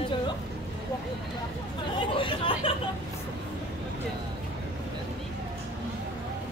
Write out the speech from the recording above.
진짜요?